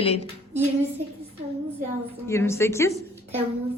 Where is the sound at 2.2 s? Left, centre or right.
Centre.